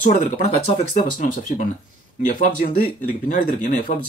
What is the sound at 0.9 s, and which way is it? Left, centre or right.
Speech, left.